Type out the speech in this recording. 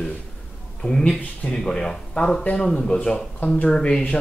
독립시키는 거래요. 따로 떼놓는 거죠. Conservation.